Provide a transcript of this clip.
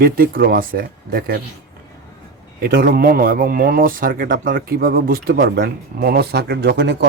ব্যতিক্রম আছে। দেখেন, এটা হলো মনো, এবং মনো সার্কিট আপনারা কিভাবে বুঝতে পারবেন? মনো সার্কিট যখনই